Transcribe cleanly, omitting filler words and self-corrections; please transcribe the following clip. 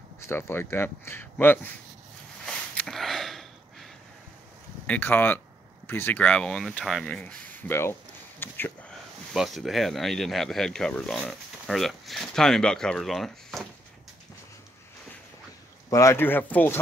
Stuff like that. But it caught a piece of gravel in the timing belt, busted the head. Now you didn't have the head covers on it, or the timing belt covers on it. But I do have full